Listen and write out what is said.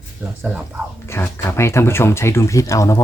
เราสลับเอา ครับครับให้ท่านผู้ชมใช้ดุลพินิจเอานะพ่อ